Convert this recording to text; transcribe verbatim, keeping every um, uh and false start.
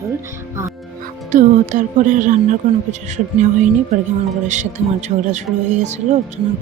তো তারপরে রান্নার কোনো কিছু শ্যুট নেওয়া হয়নি। পরে আমার বরের সাথে আমার ঝগড়া শুরু হয়ে গেছিলো, ওর জন্য।